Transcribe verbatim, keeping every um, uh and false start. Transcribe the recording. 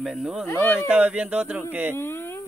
Menudo, no, estaba viendo otro que...